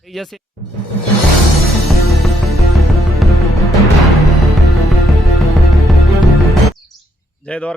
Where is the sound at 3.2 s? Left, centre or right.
Centre.